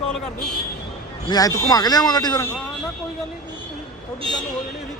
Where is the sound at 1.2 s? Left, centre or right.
Centre.